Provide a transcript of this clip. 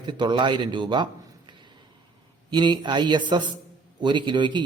900 രൂപ. ഇനി ISS ഒരു കിലോയ്ക്ക്.